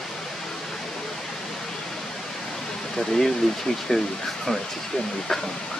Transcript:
តែរីលីឈឺឈឺឈឺឈឺមួយខំ។